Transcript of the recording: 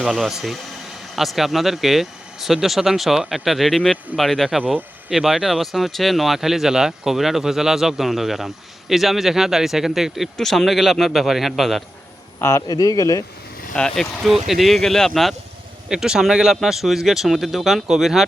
ভালো আছি। আজকে আপনাদেরকে 14 শতাংশ একটা রেডিমেড বাড়ি দেখাবো। এই বাড়িটার অবস্থান হচ্ছে নোয়াখালী জেলা, কবিরহাট উপজেলা, জগদানন্দ গ্রাম। এই যে আমি যেখানে দাঁড়িয়েছি এখান থেকে একটু সামনে গেলে আপনার ব্যাপারীহাট বাজার, আর এদিকে গেলে একটু এদিকে গেলে আপনার একটু সামনে গেলে আপনার সুইচ গেট সমিতির দোকান, কবিরহাট।